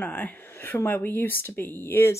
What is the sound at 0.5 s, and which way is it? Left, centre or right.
Speech, left.